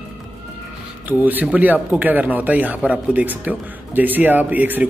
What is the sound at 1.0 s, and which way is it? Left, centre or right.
A man's voice, right.